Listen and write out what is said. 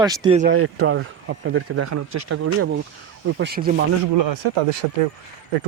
পাশ দিয়ে যায় একটু আর আপনাদেরকে দেখানোর চেষ্টা করি, এবং ওই পাশে যে মানুষগুলো আছে তাদের সাথে একটু।